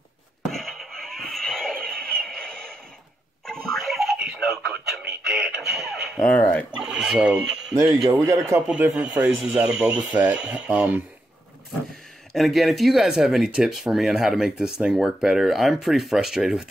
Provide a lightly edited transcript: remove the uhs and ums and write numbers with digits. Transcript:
He's no good to me dead. All right, so there you go. We got a couple different phrases out of Boba Fett. And again, if you guys have any tips for me on how to make this thing work better, I'm pretty frustrated with